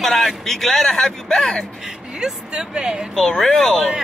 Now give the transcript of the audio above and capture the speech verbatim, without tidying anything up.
But I be glad I have you back. You stupid. For real.